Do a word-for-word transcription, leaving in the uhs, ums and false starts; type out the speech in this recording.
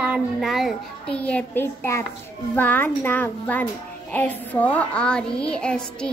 Null T A P tap one one F O R E S T.